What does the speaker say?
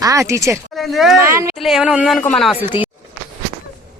Teacher ఏమైనా ఉందనుకో మనం అసలు.